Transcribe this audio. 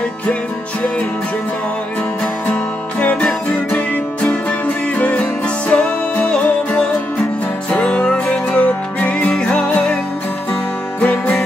Can change your mind. And if you need to believe in someone, turn and look behind. When we